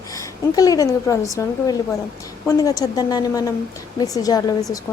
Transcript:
ఇంకా లేట్ ఎందుకు, ప్రాసెస్లోనికి వెళ్ళిపోదాం. ముందుగా చద్దన్నాన్ని మనం మిక్సీ జార్లో వేసేసుకొని.